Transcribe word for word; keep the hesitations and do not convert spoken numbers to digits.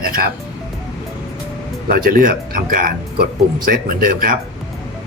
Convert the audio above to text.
นะครับ เราจะเลือกทำการกดปุ่มเซตเหมือนเดิมครับ